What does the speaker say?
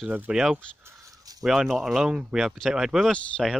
As everybody else. We are not alone. We have Potato Head with us. Say hello.